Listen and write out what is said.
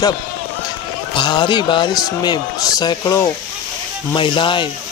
जब भारी बारिश में सैकड़ों महिलाएं।